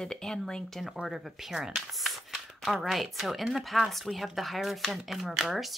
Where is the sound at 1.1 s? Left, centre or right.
Centre.